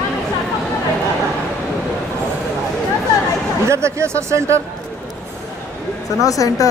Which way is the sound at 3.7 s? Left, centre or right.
Right.